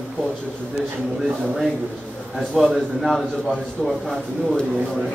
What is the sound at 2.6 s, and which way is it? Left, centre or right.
Speech, centre.